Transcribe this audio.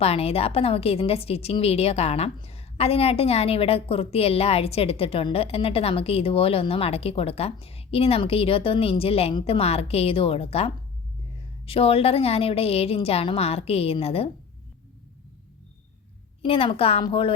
ഇത്. അപ്പോൾ നമുക്ക് ഇതിന്റെ സ്റ്റിച്ചിങ് വീഡിയോ കാണാം. അതിനായിട്ട് ഞാനിവിടെ കുർത്തിയെല്ലാം അഴിച്ചെടുത്തിട്ടുണ്ട്. എന്നിട്ട് നമുക്ക് ഇതുപോലെ ഒന്ന് മടക്കി കൊടുക്കാം. ഇനി നമുക്ക് 21 inch length mark ചെയ്ത് കൊടുക്കാം. ഷോൾഡർ ഞാനിവിടെ 7 ഇഞ്ചാണ് മാർക്ക് ചെയ്യുന്നത്. ഇനി നമുക്ക് ആം ഹോൾ.